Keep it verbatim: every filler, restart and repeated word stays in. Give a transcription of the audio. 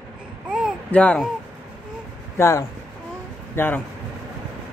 जा रहा हूँ, जा रहा हूँ, जा रहा हूँ।